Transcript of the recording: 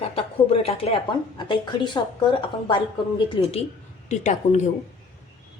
आता खोबरं टाकलं आहे आपण. आता ही खडी साखर आपण बारीक करून घेतली होती, ती टाकून घेऊ.